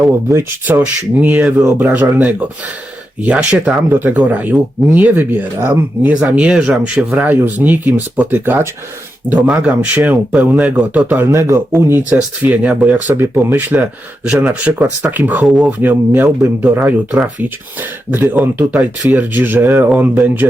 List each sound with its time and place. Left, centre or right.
0.8 s speech: centre
3.8 s speech: right
6.2 s speech: centre
9.5 s speech: centre
11.3 s speech: right; by 13.1 s centre
13.1 s speech: right
18.1 s speech: right